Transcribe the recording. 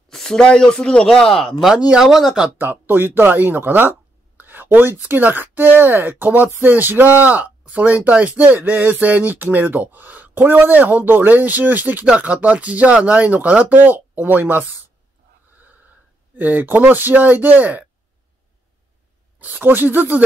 スライドするのが間に合わなかったと言ったらいいのかな。追いつけなくて、小松選手がそれに対して冷静に決めると。これはね、本当練習してきた形じゃないのかなと思います。この試合で、少しずつ